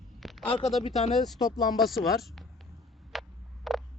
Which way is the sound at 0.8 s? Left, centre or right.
Left.